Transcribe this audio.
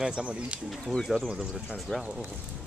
Guys, I'm gonna eat you. Oh, the other one's over there trying to growl. Oh.